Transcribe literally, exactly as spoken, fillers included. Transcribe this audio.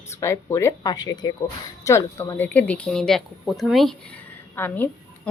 Subscribe করে পাশে থেকো। চলো তোমাদেরকে দেখিনি। দেখো, প্রথমেই আমি।